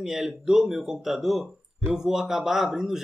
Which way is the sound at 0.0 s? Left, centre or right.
Centre.